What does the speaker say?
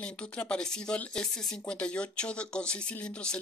La industria parecido al S58 con 6 cilindros.